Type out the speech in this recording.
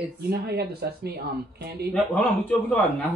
You know how you have the sesame candy? Yeah, hold on, we still got.